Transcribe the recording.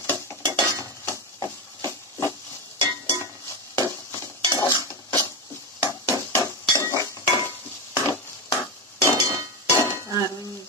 (no speech)